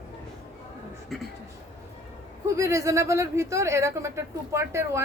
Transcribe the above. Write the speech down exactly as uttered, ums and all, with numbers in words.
খুবই রিজনেবলের ভিতর এরকম একটা টু পার্টের ওয়ান।